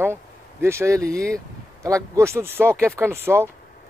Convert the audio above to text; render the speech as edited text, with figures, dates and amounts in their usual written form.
Deixa ele ir. Ela gostou do sol, quer ficar no sol.